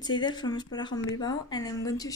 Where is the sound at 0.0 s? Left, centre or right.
Centre.